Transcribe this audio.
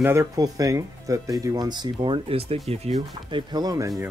Another cool thing that they do on Seabourn is they give you a pillow menu.